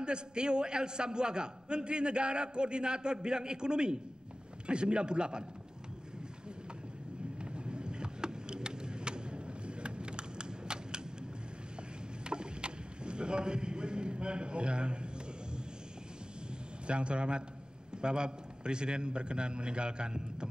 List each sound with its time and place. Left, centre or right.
0.0 s a man's voice: right
7.5 s vehicle: right
12.3 s boat: right
16.8 s a man's voice: right